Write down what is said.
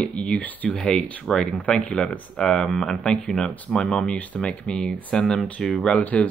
Used to hate writing thank you letters and thank you notes. My mom used to make me send them to relatives.